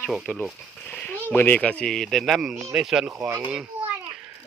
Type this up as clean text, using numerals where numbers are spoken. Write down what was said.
โชคตัวลูก มื้อนี้ก็สิได้นำในส่วนของ วัวเนี่ย